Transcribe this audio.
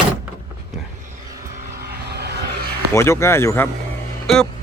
หัวยกง่ายอยู่ครับ อึ๊บ